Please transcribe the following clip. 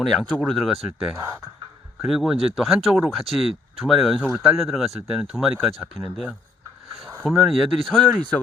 양쪽으로 들어갔을 때, 그리고 이제 또 한쪽으로 같이 두 마리가 연속으로 딸려 들어갔을 때는 두 마리까지 잡히는데요. 보면은 얘들이 서열이 있어.